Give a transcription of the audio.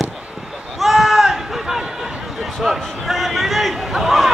Good touch.